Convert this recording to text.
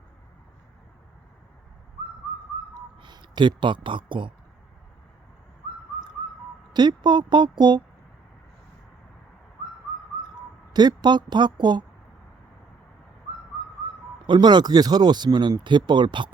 대박 바꿔. 대박 바꿔. 대박 바꿔. 얼마나 그게 서러웠으면은 대박을 바꿔.